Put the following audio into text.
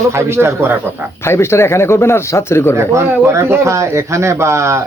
5 star করার কথা। 5 star এখানে করবেন আর সাতছড়ি করবেন? এখন করার কথা এখানে বা।